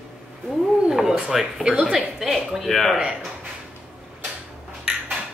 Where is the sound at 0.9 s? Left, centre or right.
Centre.